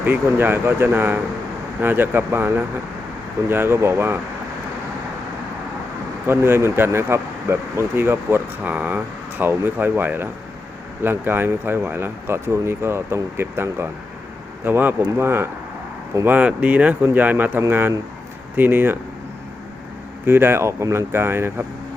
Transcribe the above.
พี่คุณยายก็จะน่าจะกลับบ้านแล้วครับคุณยายก็บอกว่า ก็เหนื่อยเหมือนกันนะครับ แบบบางทีก็ปวดขาเข่าไม่ค่อยไหวแล้ว ร่างกายไม่ค่อยไหวแล้ว ก็ช่วงนี้ก็ต้องเก็บตังค์ก่อน แต่ว่าผมว่าดีนะคุณยายมาทำงานที่นี่นะคือได้ออกกำลังกายนะครับ